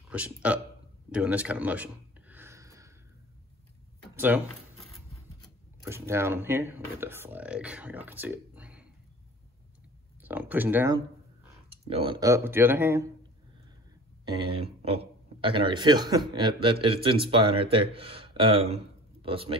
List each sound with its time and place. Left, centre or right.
0.1 s a man's voice: centre
1.1 s a sound: centre
4.1 s a sound: centre
5.9 s speech: centre
10.2 s speech: centre
11.7 s speech: right
14.2 s speech: centre